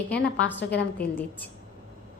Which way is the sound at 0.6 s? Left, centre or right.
Left.